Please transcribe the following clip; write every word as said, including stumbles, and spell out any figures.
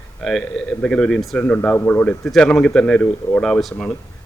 എന്തെങ്കിലും ഒരു ഇൻസിഡൻറ്റ് ഉണ്ടാകുമ്പോൾ അവിടെ എത്തിച്ചേരണമെങ്കിൽ തന്നെ ഒരു റോഡ് ആവശ്യമാണ്.